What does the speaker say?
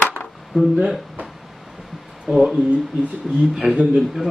그런데 이 발견된 뼈는.